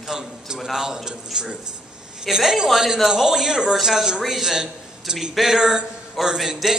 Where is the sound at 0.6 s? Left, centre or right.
Centre.